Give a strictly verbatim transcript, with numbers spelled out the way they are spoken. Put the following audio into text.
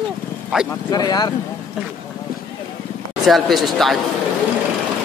मत कर यार। Selfish style.